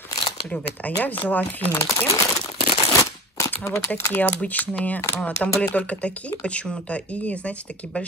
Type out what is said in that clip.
Любит. А я взяла финики. Вот такие обычные. Там были только такие почему-то. И, знаете, такие большие.